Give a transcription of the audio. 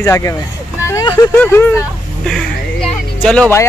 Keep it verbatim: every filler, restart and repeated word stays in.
जाके मैं। चलो भाई।